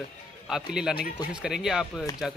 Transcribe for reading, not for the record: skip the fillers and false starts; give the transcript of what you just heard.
आपके लिए लाने की कोशिश करेंगे। आप जाकर।